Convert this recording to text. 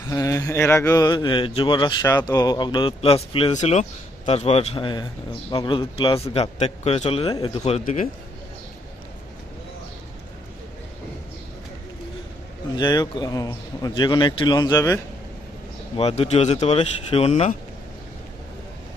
এর আগেও যুবরাজ 7 ও অগ্রদূত প্লাস ফেলেছিল, তারপর অগ্রদূত প্লাস ঘাট ত্যাগ করে চলে যায় দুপুরের দিকে। যাই হোক, যে কোনো একটি লঞ্চ যাবে বা দুটিও যেতে পারে, শিওর না।